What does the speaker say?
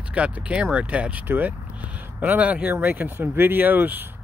It's got the camera attached to it. But I'm out here making some videos.